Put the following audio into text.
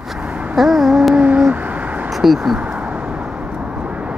Hi.